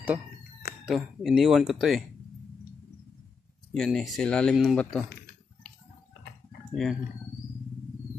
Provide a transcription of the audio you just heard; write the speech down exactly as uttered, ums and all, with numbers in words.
Ito, ito, iniwan ko to eh. Yan eh, sa ilalim ng bato. Yan.